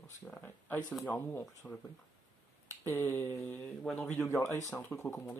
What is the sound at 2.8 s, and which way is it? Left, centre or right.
Speech, left.